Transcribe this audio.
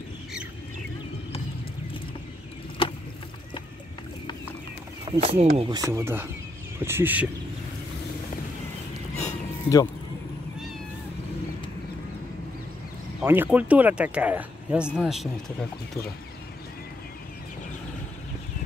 Ну, слава богу, все, вода почище. Идем. А у них культура такая. Я знаю, что у них такая культура.